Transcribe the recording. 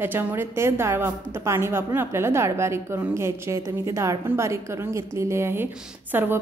त्याच्यामुळे ते पाणी वापरून आपल्याला डाळ बारीक करून घ्यायची आहे. तर मी ते डाळ पण बारीक करून घेतलेली आहे. सर्व.